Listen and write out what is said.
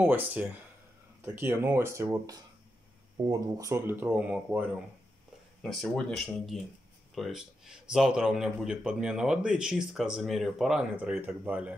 Новости. Такие новости вот по 200-литровому аквариуму на сегодняшний день. То есть завтра у меня будет подмена воды, чистка, замерю параметры и так далее.